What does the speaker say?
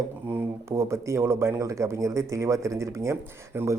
பூவை பற்றி எவ்வளோ பயன்கள் இருக்குது அப்படிங்கிறது தெளிவாக தெரிஞ்சிருப்பீங்க. நம்ம.